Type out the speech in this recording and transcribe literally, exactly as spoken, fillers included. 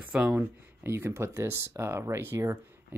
Phone, and you can put this uh, right here.